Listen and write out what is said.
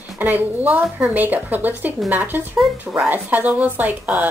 And I love her makeup. Her lipstick matches her dress, has almost like a